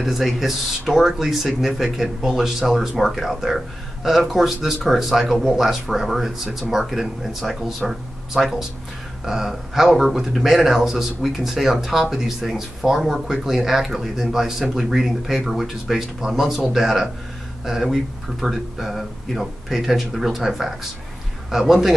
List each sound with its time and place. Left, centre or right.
0.0 s speech: centre